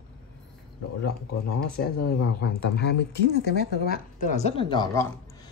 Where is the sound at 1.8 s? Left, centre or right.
Left.